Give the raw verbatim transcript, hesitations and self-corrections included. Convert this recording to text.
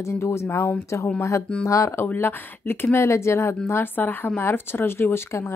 غادي ندوز معاهم حتى هما هاد النهار اولا الكماله ديال هاد النهار. صراحة ما عرفتش راجلي واش كان.